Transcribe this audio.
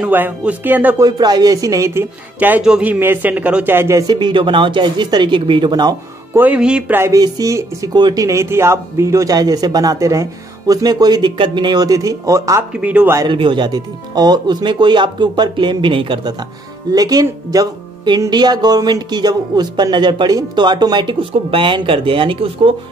हुआ है, उसके अंदर कोई प्राइवेसी नहीं थी। चाहे जो भी इमेज सेंड करो, चाहे जैसे वीडियो बनाओ, चाहे जिस तरीके की वीडियो बनाओ, कोई भी प्राइवेसी सिक्योरिटी नहीं थी। आप वीडियो चाहे जैसे बनाते रहें, उसमें कोई दिक्कत भी नहीं होती थी और आपकी वीडियो वायरल भी हो जाती थी और उसमें कोई आपके ऊपर क्लेम भी नहीं करता था। लेकिन जब इंडिया गवर्नमेंट की जब उस पर नज़र पड़ी तो ऑटोमेटिक उसको बैन कर दिया, यानी कि उसको।